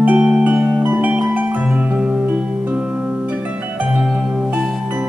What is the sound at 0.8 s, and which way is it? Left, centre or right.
Music, right.